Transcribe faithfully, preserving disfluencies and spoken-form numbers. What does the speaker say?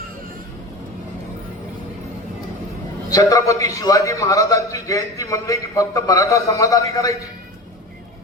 छत्रपती शिवाजी महाराजांची जयंती म्हणले की फक्त मराठा समाजाने करायची.